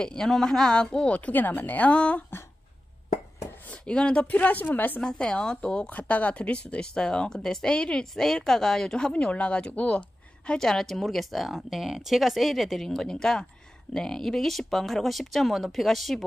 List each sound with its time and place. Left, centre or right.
0.0 s speech: centre
3.6 s speech: centre
5.0 s speech: centre